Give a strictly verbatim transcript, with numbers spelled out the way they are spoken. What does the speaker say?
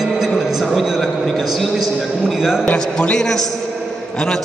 Con el desarrollo de las comunicaciones y la comunidad. Las poleras a nuestra.